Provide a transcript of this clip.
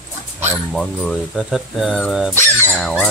Mọi người có thích bé nào.